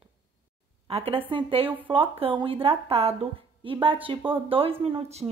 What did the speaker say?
Acrescentei o flocão hidratado e bati por 2 minutinhos.